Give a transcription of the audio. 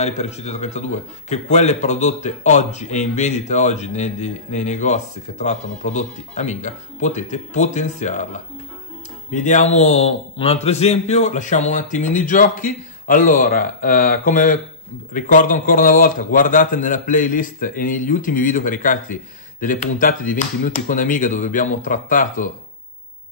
Per il CD32 che quelle prodotte oggi e in vendita oggi nei negozi che trattano prodotti Amiga, potete potenziarla. Vediamo un altro esempio, lasciamo un attimino i giochi. Allora, come ricordo ancora una volta, guardate nella playlist e negli ultimi video caricati delle puntate di 20 minuti con Amiga dove abbiamo trattato.